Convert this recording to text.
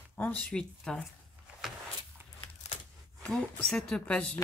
Ensuite, pour cette page-là,